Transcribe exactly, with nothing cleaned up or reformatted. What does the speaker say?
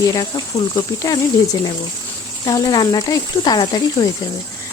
রাখা ফুলকপিটা আমি ভেজে নেব, তাহলে রান্নাটা একটু তাড়াতাড়ি হয়ে যাবে।